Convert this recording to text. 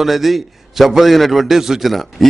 అనేది చెప్పదగినటువంటి సూచన.